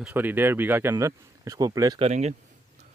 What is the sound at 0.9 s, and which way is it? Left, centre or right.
Speech, right.